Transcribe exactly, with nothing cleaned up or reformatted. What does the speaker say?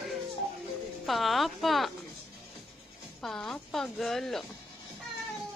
ಪಾಪ ಪಾಪ ಗರ್ಲ್.